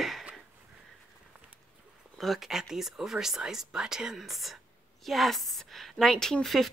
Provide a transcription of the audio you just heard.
Look at these oversized buttons. Yes, 1950.